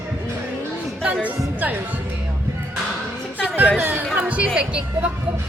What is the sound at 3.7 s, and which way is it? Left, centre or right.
Speech, right.